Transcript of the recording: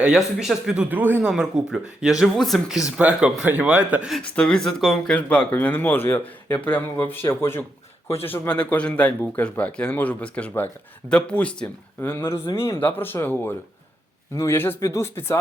Я собі зараз піду другий номер куплю. Я живу цим кешбеком, понімаєте? 100% кешбеком. Я не можу. Я прямо вообще хочу, щоб в мене кожен день був кешбек. Я не можу без кешбека. Допустим, ми розуміємо, да, про що я говорю? Ну, я зараз піду спеціально.